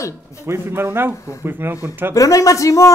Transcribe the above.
Puedes firmar un auto, puedes firmar un contrato. Pero no hay matrimonio.